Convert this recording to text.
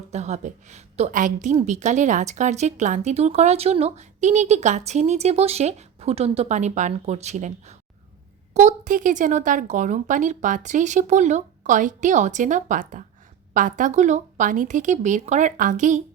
হবে। তো একদিন বিকালে রাজকার্যের ক্লান্তি দূর করার জন্য তিনি একটি গাছের নিচে বসে ফুটন্ত পানি পান করছিলেন। কোত্থেকে যেন তার গরম পানির পাত্রে এসে পড়ল কয়েকটি অচেনা পাতা। পাতাগুলো পানি থেকে বের করার আগেই।